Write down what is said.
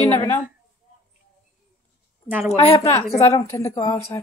You never know. Not a woman. I have not, because I don't tend to go outside.